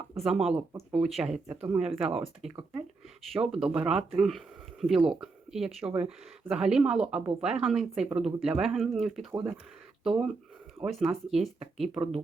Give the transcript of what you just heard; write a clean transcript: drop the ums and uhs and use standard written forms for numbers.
Замало виходить, тому я взяла ось такий коктейль, щоб добирати білок. І якщо ви взагалі мало або вегани, цей продукт для веганів підходить, то ось у нас є такий продукт.